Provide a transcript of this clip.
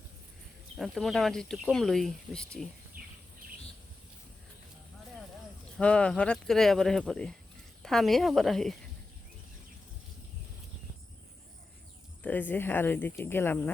তো মোটামুটি একটু কমলোই বৃষ্টি। হ্যাঁ, হঠাৎ করে আবার এসে পড়ে, থামে আবার আহে। তো এই যে আর ওইদিকে গেলাম না।